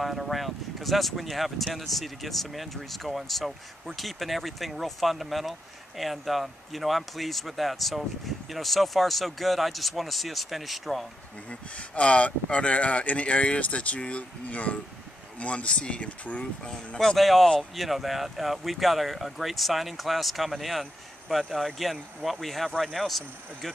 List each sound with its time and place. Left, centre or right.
0.0 s speech: centre
11.9 s speech: centre
16.6 s speech: centre